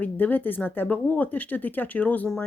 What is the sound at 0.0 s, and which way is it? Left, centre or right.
Speech, left.